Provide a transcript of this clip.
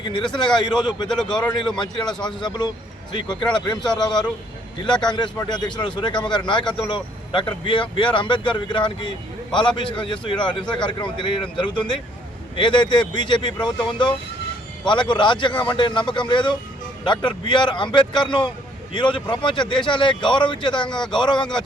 నిరసనగా ఈరోజు పెద్దలు గౌరవనీయులు మంచిర్యాల శాసనసభ్యులు శ్రీ కొక్కిరాల ప్రేమసాగరరావు గారు, జిల్లా కాంగ్రెస్ పార్టీ అధ్యక్షులు సురేఖమ్మ గారి నాయకత్వంలో డాక్టర్ బిఆర్ అంబేద్కర్ విగ్రహానికి పాలాభిషేకం చేస్తూ ఇలా నిరసన కార్యక్రమం తెలియజేయడం జరుగుతుంది. ఏదైతే బీజేపీ ప్రభుత్వం ఉందో వాళ్ళకు రాజ్యాంగం అంటే నమ్మకం లేదు. డాక్టర్ బిఆర్ అంబేద్కర్ను ఈరోజు ప్రపంచ దేశాలే గౌరవించే విధంగా గౌరవంగా.